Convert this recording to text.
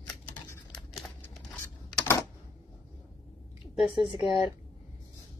This is good.